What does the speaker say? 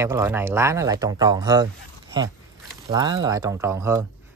Cái loại này lá nó lại tròn tròn hơn ha, lá lại tròn tròn hơn.